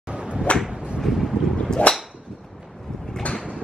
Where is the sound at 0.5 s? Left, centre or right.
Left.